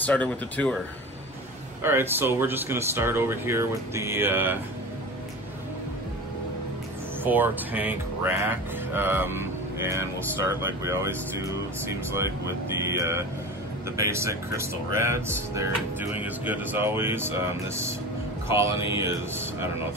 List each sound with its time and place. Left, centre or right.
0.0 s speech: centre
1.8 s speech: centre
7.2 s speech: centre
18.7 s mantra: left
18.9 s speech: centre